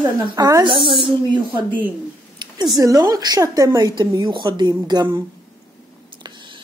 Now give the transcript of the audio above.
אנחנו כולנו היינו מיוחדים. זה לא רק שאתם הייתם מיוחדים, גם.